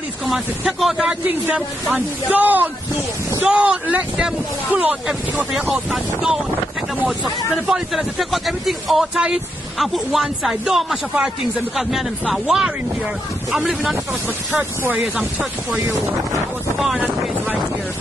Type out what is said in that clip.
Police come and say, take out our things them and don't let them pull out everything out of your house and don't take them out. So the police tell us to take out everything out of it and put one side. Don't mash up our things them because me and them start war in there. I'm living on this house for 34 years. I'm 34 years old. I was born and raised right here.